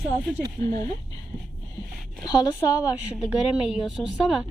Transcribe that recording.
Sahası çektin mi oğlum? Halı saha var şurada, göremiyorsunuz ama.